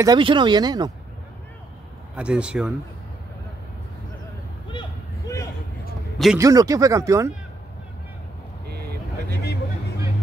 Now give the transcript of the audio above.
¿El Davicho no viene? No. Atención. Y en Junior, ¿quién fue campeón?